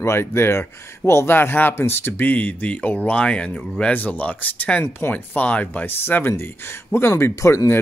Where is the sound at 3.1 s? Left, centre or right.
Centre.